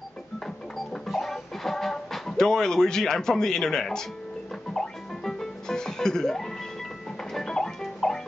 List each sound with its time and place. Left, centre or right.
1.0 s music: centre